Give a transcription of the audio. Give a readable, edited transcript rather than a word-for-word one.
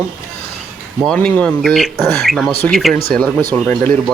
Morning வந்து நம்ம Swiggy friends எல்லாருக்குமே சொல்கிறேன், டெலிவரி.